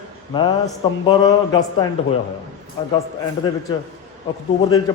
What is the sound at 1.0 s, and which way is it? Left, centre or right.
Speech, centre.